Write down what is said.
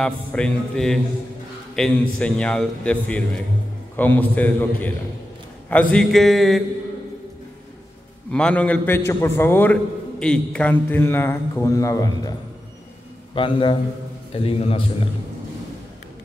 Frente en señal de firme, como ustedes lo quieran. Así que, mano en el pecho, por favor, y cántenla con la banda. Banda, el himno nacional.